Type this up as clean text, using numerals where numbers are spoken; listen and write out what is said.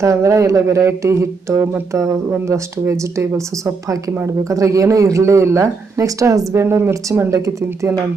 ಅಂದ್ರೆ ಎಲ್ಲ ವೆರೈಟಿ ಹಿಟ್ಟು ಮತ್ತು ಒಂದಷ್ಟು ವೆಜಿಟೇಬಲ್ಸ್ ಸೊಪ್ಪು ಹಾಕಿ ಮಾಡ್ಬೇಕು. ಅದ್ರಾಗ ಏನೂ ಇರಲೇ ಇಲ್ಲ. ನೆಕ್ಸ್ಟ್ ಹಸ್ಬೆಂಡು ಮಿರ್ಚಿ ಮಂಡಕ್ಕಿ ತಿಂತೀನಿ.